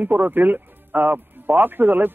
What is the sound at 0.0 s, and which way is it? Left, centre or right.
Speech, right.